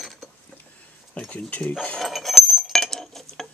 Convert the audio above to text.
I can take